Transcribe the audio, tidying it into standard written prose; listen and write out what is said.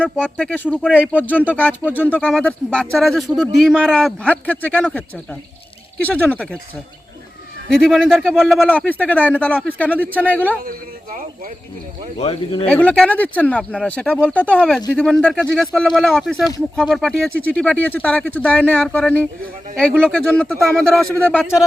পর থেকে শুরু করে এই পর্যন্ত কাজ পর্যন্ত আমাদের বাচ্চারা যে শুধু ডিম আর ভাত খেচ্ছে, কেন খেচ্ছে? ওটা কিসের জন্য তো খেচ্ছে? দিদিমণিদেরকে বললে বলে অফিস থেকে দেয় না, তাহলে অফিস কেন দিচ্ছে না এগুলো? এগুলো কেন দিচ্ছেন না আপনারা, সেটা বলতে তো হবে। দিদিমণিদেরকে জিজ্ঞেস করলে বলে অফিসে খবর পাঠিয়েছি, চিঠি পাঠিয়েছি, তারা কিছু দেয়নি আর করেনি। এইগুলোকে জন্য তো আমাদের অসুবিধা, বাচ্চারা।